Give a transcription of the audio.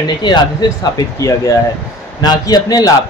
करने के इरादे से स्थापित किया गया है, ना कि अपने लाभ।